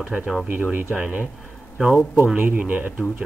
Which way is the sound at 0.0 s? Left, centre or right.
Right.